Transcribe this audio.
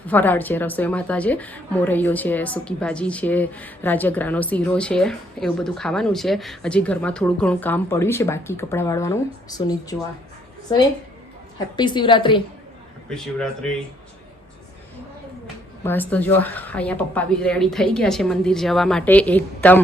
ફરાળ છે રસોઈમાં તો આજે મોરૈયો છે, સૂકી ભાજી છે, રાજગરાનો શીરો છે, એવું બધું ખાવાનું છે. હજી ઘરમાં થોડું ઘણું કામ પડ્યું છે બાકી કપડાં વાળવાનું. સુનીત જોવા. સુનીત, હેપી શિવરાત્રી. હેપી શિવરાત્રી. બસ, તો જો અહીંયા પપ્પા બી રેડી થઈ ગયા છે મંદિર જવા માટે એકદમ.